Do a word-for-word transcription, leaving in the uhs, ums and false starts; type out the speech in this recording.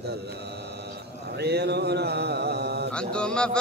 أعينونا. أنتم.